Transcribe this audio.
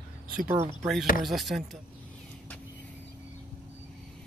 Super abrasion resistant.